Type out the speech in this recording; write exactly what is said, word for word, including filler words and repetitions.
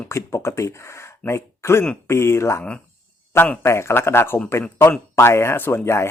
ผิดปกติ ในครึ่งปีหลัง ตั้งแต่กรกฎาคมเป็นต้นไปฮะส่วนใหญ่